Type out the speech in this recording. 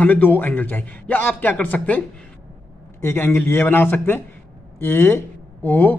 हमें दो एंगल चाहिए। या आप क्या कर सकते हैं, एक एंगल ये बना सकते हैं AOB।